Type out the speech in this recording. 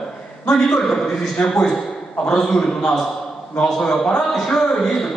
Но не только подъязычная кость образует у нас голосовой аппарат, еще есть